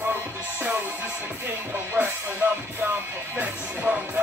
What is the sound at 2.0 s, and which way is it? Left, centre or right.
Music, right.